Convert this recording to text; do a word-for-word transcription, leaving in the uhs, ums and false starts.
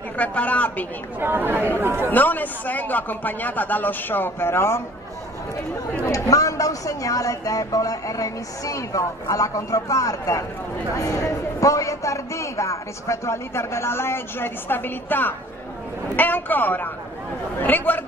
Irreparabili, non essendo accompagnata dallo sciopero, manda un segnale debole e remissivo alla controparte. Poi è tardiva rispetto all'iter della legge di stabilità e ancora, riguardante